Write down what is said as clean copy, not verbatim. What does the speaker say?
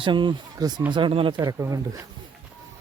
Christmas ആയിട്ട് നല്ല തിരക്കൊക്കെ ഉണ്ട്.